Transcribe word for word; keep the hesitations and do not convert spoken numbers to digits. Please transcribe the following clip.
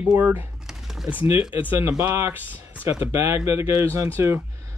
Keyboard. It's new. It's in the box. It's got the bag that it goes into.